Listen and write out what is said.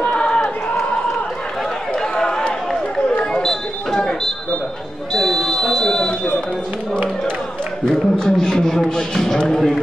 Czekaj, dobra. Zakończył się mecz czwartej.